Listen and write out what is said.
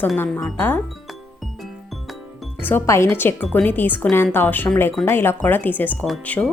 అనమాట. సో పైన చెక్కుకుని తీసుకునేంత అవసరం లేకుండా ఇలా కూడా తీసేసుకోవచ్చు.